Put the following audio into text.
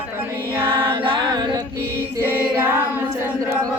કનૈયા લાલ કી જય, રામચંદ્ર.